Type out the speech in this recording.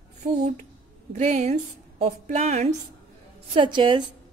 Food grains of plants such as